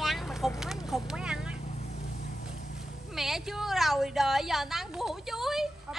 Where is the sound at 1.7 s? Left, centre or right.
Left.